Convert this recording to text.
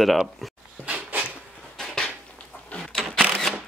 It up.